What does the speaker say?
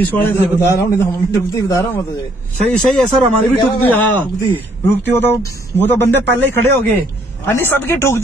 वाले बता रहा हूँ, नहीं तो हम ठुकती बता रहा हूँ मैं तुझे। सही सही है सर, हमारी भी ठुकती है। हाँ रुकती। रुकती हो तो वो तो बंदे पहले ही खड़े हो गए। नहीं सबकी ठुक।